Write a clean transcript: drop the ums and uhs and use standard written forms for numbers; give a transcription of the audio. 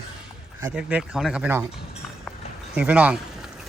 ให้เด็กๆเขานะครับพี่น้อง นี่พี่น้อง